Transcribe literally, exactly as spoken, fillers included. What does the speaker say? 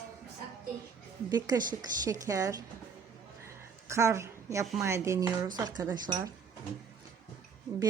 Bir kaşık şeker. Kar yapmaya deniyoruz arkadaşlar. Bir